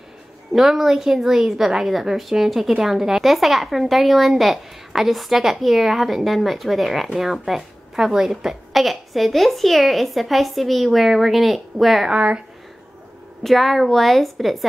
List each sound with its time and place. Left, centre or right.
0.5 s a woman's voice: centre
12.1 s speech: centre
13.4 s a woman's voice: centre